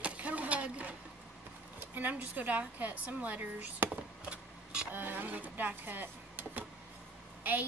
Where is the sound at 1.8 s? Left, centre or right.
Right.